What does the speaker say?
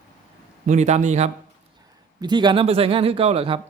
มื้อนี้ตามนี้ครับ วิธีการนำไปใช้งานคือเก่าแหละครับ